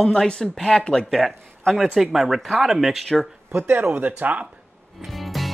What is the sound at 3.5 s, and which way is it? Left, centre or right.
Speech, right.